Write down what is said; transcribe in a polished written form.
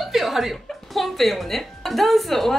編を貼るよ。本編をね。ダンス終わ